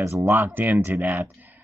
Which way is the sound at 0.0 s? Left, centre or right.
Right.